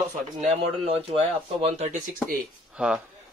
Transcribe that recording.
Sorry, नया model launch हुआ है आपका 136A। हाँ।